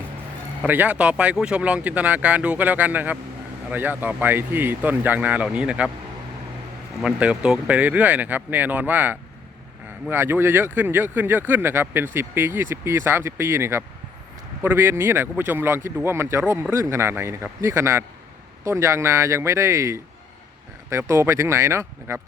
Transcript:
ระยะต่อไปคุณผู้ชมลองจินตนาการดูก็แล้วกันนะครับ ระยะต่อไปที่ต้นยางนาเหล่านี้นะครับ มันเติบโตขึ้นไปเรื่อยๆนะครับ แน่นอนว่า เมื่ออายุเยอะๆขึ้นเยอะขึ้นเยอะขึ้นนะครับ เป็น 10 ปี 20 ปี 30 ปีนี่ครับ บริเวณนี้นะคุณผู้ชมลองคิดดูว่ามันจะร่มรื่นขนาดไหนนะครับ นี่ขนาด ต้นยางนายังไม่ได้ เติบโตไปถึงไหนเนาะนะครับ